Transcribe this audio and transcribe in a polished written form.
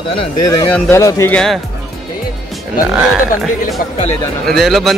ना दे देंगे अंदर। चलो ठीक है, बंदी हो तो बंदी के लिए पक्का ले जाना। देख लो।